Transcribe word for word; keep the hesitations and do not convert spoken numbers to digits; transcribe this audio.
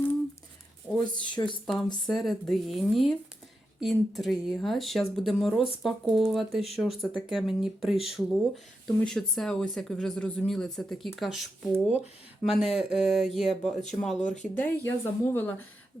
Ось щось там всередині. Інтрига. Зараз будемо розпаковувати, що ж це таке мені прийшло. Тому що це, ось, як ви вже зрозуміли, це такі кашпо. У мене є чимало орхідей. Я замовила.